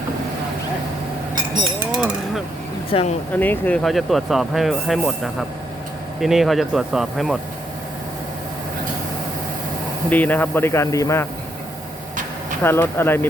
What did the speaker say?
โอ้ ช่างอันนี้คือเขาจะตรวจสอบให้หมดนะครับ ที่นี่เขาจะตรวจสอบให้หมด ดีนะครับ บริการดีมาก ถ้ารถอะไรมี